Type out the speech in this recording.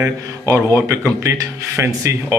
और वॉल पे complete fancy.